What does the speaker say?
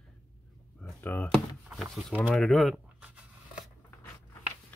But this is one way to do it.